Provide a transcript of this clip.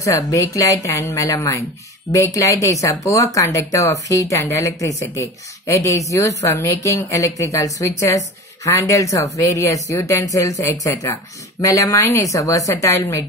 Bakelite and melamine. Bakelite is a poor conductor of heat and electricity. It is used for making electrical switches, handles of various utensils, etc. Melamine is a versatile